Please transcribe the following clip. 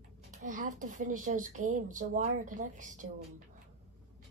I have to finish those games. The wire connects to them.